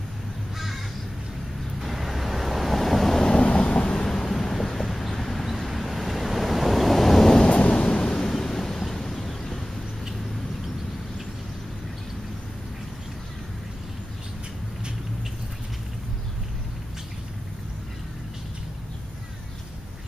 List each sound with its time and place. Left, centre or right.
1.8 s waves: centre
3.2 s vehicle: left
3.4 s vehicle: left; by 4.3 s centre
4.3 s vehicle: centre
5.7 s waves: centre
7.4 s thunder: left
8.2 s a sound: centre